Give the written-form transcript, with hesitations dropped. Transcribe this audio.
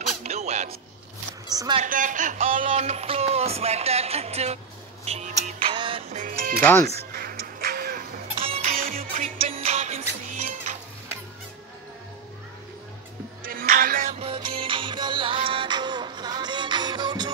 With no ads. Smack that all on the floor. Smack that till she be bad. Dance. I feel you creeping, I can see it. In my Lamborghini Gallardo.